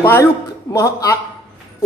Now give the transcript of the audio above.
उपायुक्त।